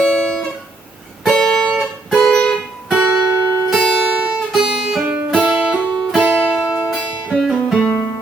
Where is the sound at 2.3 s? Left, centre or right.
Centre.